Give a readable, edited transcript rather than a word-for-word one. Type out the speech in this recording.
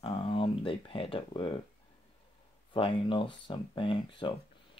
They paired up with Flying or something. So.